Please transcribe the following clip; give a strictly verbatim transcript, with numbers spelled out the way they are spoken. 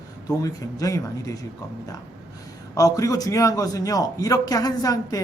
도움이 굉장히 많이 되실 겁니다. 어, 그리고 중요한 것은요, 이렇게 한 상태.